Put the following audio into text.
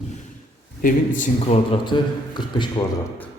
Evin için kvadratı 45 kvadratdır.